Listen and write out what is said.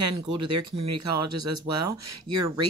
Can go to their community colleges as well. Your rate.